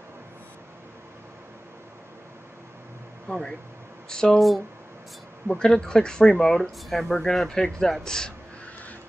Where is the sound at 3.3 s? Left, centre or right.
Centre.